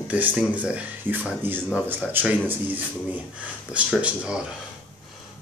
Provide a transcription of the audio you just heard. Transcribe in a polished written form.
There's things that you find easy than others. Like training's easy for me, but stretching's hard.